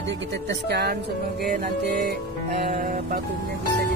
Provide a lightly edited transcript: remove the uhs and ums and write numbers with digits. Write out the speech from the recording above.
Jadi kita teskan, semoga nanti parfumnya bisa.